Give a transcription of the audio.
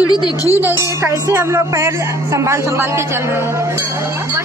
सीढ़ी दिखी नहीं रही, कैसे हम लोग पैर संभाल संभाल के चल रहे हैं।